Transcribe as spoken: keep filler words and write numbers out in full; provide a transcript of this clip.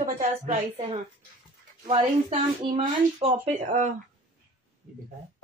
पचास प्राइस है। हाँ, वालेकुम सलाम ईमान। कॉपी। ये दिखा है।